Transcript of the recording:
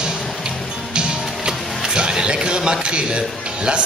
Für eine leckere Makrele lassen.